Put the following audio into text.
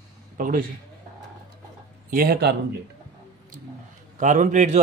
पकड़ो इसे। ये है carbon plate. Carbon plate जो।